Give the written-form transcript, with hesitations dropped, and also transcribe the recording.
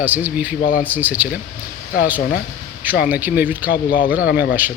İsterseniz Wi-Fi bağlantısını seçelim. Daha sonra şu andaki mevcut kablolu ağları aramaya başladı.